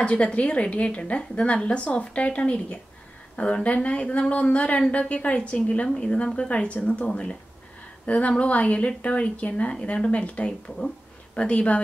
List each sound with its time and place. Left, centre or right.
0.0 s a woman's voice: left